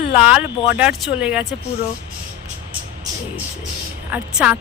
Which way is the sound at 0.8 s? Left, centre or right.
Centre.